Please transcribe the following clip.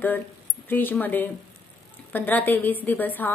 तर फ्रीजमध्ये 15 ते 20 दिवस हा.